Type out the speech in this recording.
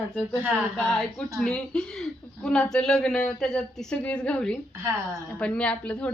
कसं काय कुठली कुणाचं लग्न, त्याच्यात ती सगळीच घावली. पण मी आपलं थोडं.